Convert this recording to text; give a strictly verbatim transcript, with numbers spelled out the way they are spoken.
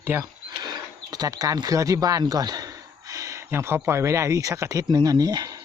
เดี๋ยว จัดการเครือที่บ้านก่อน ยังพอปล่อยไว้ได้อีกสักอาทิตย์หนึ่งอันนี้